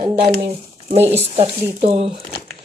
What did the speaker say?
Ang daming may stock ditong.